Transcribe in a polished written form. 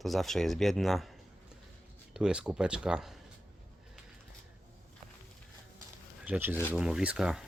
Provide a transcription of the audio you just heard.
To zawsze jest biedna. Tu jest kupeczka. Rzeczy ze złomowiska.